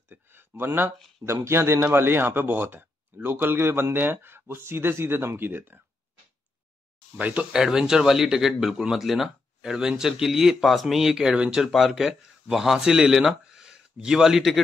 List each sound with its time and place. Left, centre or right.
0.1 s speech: right
7.2 s speech: right
7.5 s speech: centre